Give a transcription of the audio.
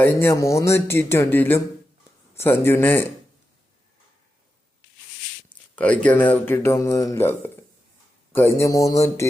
കഴിഞ്ഞ 3 T20യിലും സഞ്ജുവിനെ കളിക്കാൻ ഇറക്കിയിട്ടൊന്നുമില്ല. കഴിഞ്ഞ 3 ടി.